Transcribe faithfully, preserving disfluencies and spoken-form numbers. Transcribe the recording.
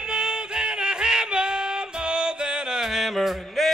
More than a hammer, more than a hammer.